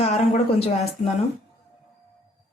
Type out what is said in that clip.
కారం కూడా కొంచెం వేస్తున్నాను.